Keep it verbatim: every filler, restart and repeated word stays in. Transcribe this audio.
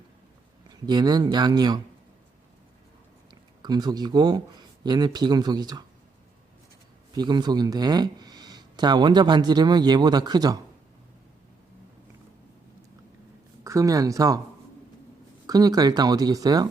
얘는 양이온 금속이고 얘는 비금속이죠. 비금속인데, 자, 원자 반지름은 얘보다 크죠. 크면서, 크니까 일단 어디겠어요?